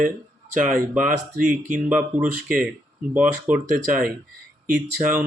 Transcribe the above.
চাই বা স্ত্রী কিংবা পুরুষকে বশ করতে চাই, ইচ্ছা।